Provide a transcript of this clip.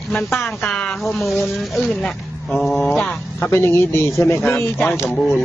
มันต่างกับฮอร์โมนอื่นน่ะ อ๋อ จ้ะ ถ้าเป็นอย่างนี้ดีใช่ไหมครับ ดีจ้ะ อ้อยสมบูรณ์